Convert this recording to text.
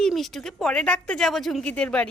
মিষ্টুকে পরে ডাকতে যাবো ঝুমকিদের বাড়ি।